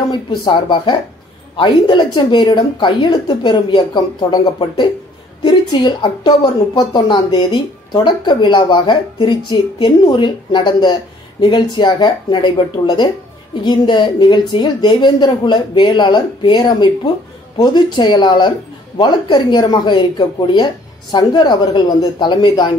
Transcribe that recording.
அமைப்பு சார்பாக 5 லட்சம் பேரிடம் கையெழுத்து பெறும் இயக்கம் தொடங்கப்பட்டு திருச்சியில் அக்டோபர் 31ஆம் தேதி தொடக்க விழாவாக திருச்சி தென்னூரில் நடந்த நிகழ்ச்சியாக நடைபெற்றுள்ளது. இந்த நிகழ்ச்சியில் தேவேந்திரகுல வேளாளர் பேரமைப்பு பொதுச் செயலாளர் வழக்கறிஞருமாக இருக்கக்கூடிய சங்கர் அவர்கள் தலைமை தாங்கி.